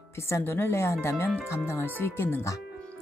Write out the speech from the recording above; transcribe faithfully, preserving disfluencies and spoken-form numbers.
비싼 돈을 내야 한다면 감당할 수 있겠는가?